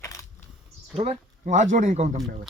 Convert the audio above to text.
બરોબર? હું હાથ જોડીને કહું તમને હવે.